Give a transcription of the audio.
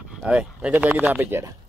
A ver, ven que te quito la pechera.